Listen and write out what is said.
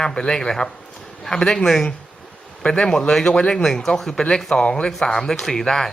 ามเป็นเลขอะไรครับ ห้ามเป็นเลข1เป็นได้หมดเลยยกเว้นเลข1ก็คือเป็นเลข2เลข3เลข4ได้